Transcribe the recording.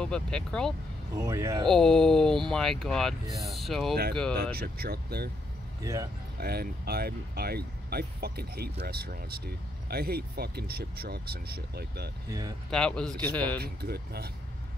Pickerel. Oh yeah. Oh my god, Yeah. So good. That chip truck there. Yeah. And I fucking hate restaurants, dude. I hate fucking chip trucks and shit like that. Yeah. That was good. It's fucking good, man.